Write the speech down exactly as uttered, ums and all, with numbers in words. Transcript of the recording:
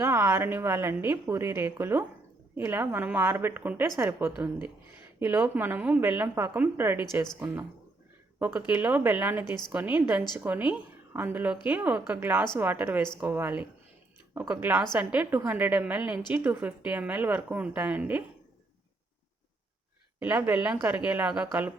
ఆరనివ్వాలండి పూరీ రేకులు. ఇలా మనం ఆరబెట్టుకుంటే సరిపోతుంది. ఈలోపు మనము బెల్లం పాకం రెడీ చేసుకుందాం. ఒక కిలో బెల్లాన్ని తీసుకొని దంచుకొని అందులోకి ఒక గ్లాస్ వాటర్ వేసుకోవాలి. ఒక గ్లాస్ అంటే two hundred ML నుంచి two fifty ML వరకు ఉంటాయండి. ఇలా బెల్లం కరిగేలాగా కలుపు.